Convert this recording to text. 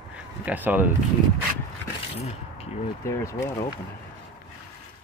I think I saw the key. Yeah, key right there as well to open it.